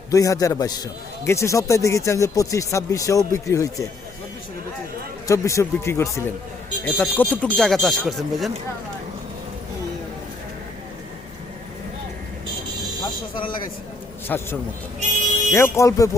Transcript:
2000-2200। গেছে সপ্তাহে দেখেছিলাম যে 2500-2600 বিক্রি হয়েছে, 2400 বিক্রি করছিলেন। এটা কতটুকু জায়গা চাষ করছেন ভাইজান? 700 চারা লাগাইছি। 700-র মতো। যাই হোক, অল্প।